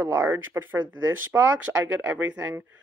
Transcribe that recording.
Large, but for this box, I get everything.